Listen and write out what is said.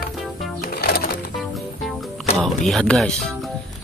Wow, lihat guys.